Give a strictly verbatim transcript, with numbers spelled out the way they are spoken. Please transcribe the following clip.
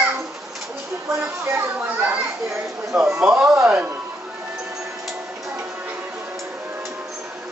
We keep one upstairs and one downstairs when Come on!